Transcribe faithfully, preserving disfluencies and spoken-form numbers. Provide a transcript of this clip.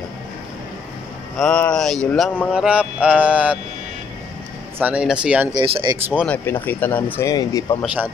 Ah, yun lang mga rap, at sana inasiyahan kayo sa expo na pinakita namin sa inyo. Hindi pa masyado.